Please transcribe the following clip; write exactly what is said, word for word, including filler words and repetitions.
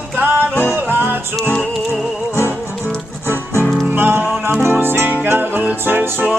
Lontano laggiù, ma una musica dolce suona.